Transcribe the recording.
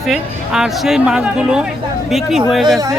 আর সেই মাছগুলো বিক্রি হয়ে গেছে।